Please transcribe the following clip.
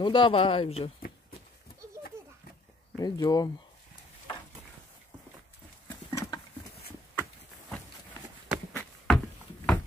Ну давай уже. Идем.